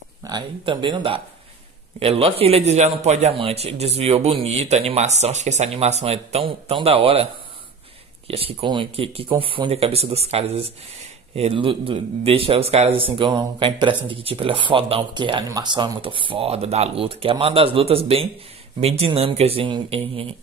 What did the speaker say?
Aí também não dá. É lógico que ele ia desviar no pó diamante. Ele desviou bonita, a animação. Acho que essa animação é tão, tão da hora que acho que confunde a cabeça dos caras. Ele deixa os caras assim com a impressão de que, tipo, ele é fodão, porque a animação é muito foda da luta, que é uma das lutas bem, bem dinâmicas em